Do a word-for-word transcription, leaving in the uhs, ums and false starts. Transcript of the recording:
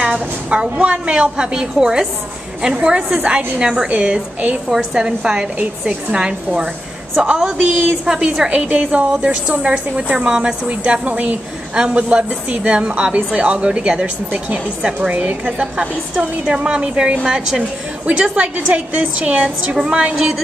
Have our one male puppy, Horace, and Horace's I D number is A four seven five eight six nine four. So all of these puppies are eight days old. They're still nursing with their mama, so we definitely um, would love to see them obviously all go together since they can't be separated because the puppies still need their mommy very much. And we just like to take this chance to remind you